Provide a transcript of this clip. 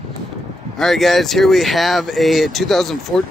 All right, guys, here we have a 2014.